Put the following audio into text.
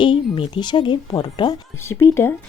এই মেথি শাকের পরোটা রেসিপিটা।